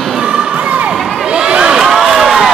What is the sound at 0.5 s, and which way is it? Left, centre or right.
Cheering, right.